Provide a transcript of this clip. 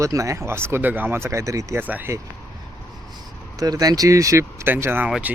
नाही, वास्को द गामाचा काहीतरी इतिहास आहे. तर त्यांची शिप त्यांच्या नावाची.